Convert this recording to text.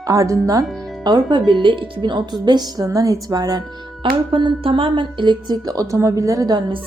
Ardından Avrupa Birliği 2035 yılından itibaren Avrupa'nın tamamen elektrikli otomobillere dönmesi.